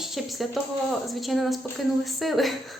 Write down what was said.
Ще після того, звичайно, нас покинули сили.